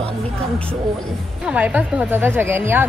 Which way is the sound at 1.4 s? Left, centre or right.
Centre.